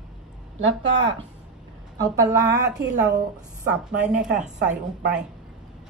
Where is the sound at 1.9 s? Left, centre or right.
Centre.